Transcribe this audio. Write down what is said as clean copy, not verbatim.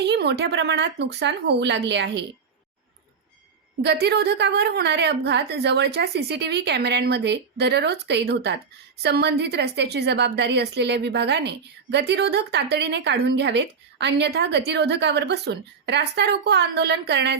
मोठ्या प्रमाणात नुकसान होऊ लागले आहे. गतिरोधकावर होणारे अपघात जवळच्या सीसीटीव्ही कॅमेऱ्यांमध्ये दररोज कैद होतात. संबंधित रस्त्याची जबाबदारी असलेल्या विभागाने गतिरोधक तातडीने काढून घ्यावेत, अन्यथा गतिरोधकावर बसून रास्ता रोको आंदोलन करण्यात.